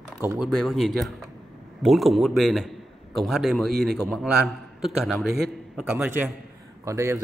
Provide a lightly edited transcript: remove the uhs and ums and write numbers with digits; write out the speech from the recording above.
Cổng USB bác nhìn chưa? 4 cổng USB này, cổng HDMI này, cổng mạng LAN, tất cả nằm đây hết, nó cắm vào cho em. Còn đây em.